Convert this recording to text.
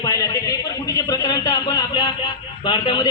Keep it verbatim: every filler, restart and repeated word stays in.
पाहिलं. ते पेपर फुटीचे प्रकरण तर आपण आपल्या भारतामध्ये.